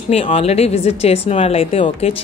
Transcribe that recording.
ని already visit చేసిన వాళ్ళైతే ఓకే.